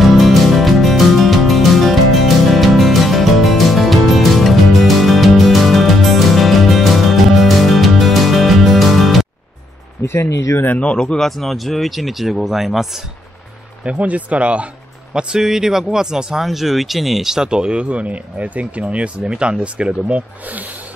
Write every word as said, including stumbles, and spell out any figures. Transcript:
にせんにじゅうねんのろくがつのじゅういちにちでございます。え本日から、まあ、梅雨入りはごがつのさんじゅういちにちにしたというふうに、えー、天気のニュースで見たんですけれども、